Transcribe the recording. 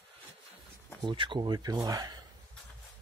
Лучковая пила.